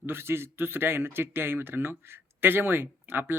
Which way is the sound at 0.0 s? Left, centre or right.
Right.